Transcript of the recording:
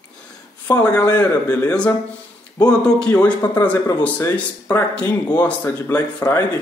Fala galera, beleza? Bom, eu tô aqui hoje para trazer para vocês, para quem gosta de Black Friday.